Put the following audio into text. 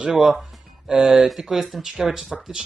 Tylko jestem ciekawy, czy faktycznie.